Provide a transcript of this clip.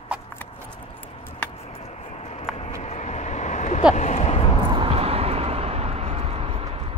Mitä?